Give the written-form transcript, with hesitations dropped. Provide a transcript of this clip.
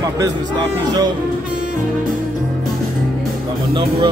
My business, La Peugeot. Got my number up.